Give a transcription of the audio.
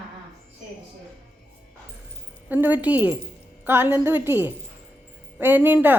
ശരി ശരി. എന്ത് പറ്റി? കാലിനെന്ത് പറ്റി? വേദനയുണ്ടോ?